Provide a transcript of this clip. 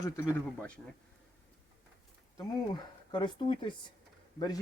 Тобі до побачення. Тому користуйтесь, бережіть.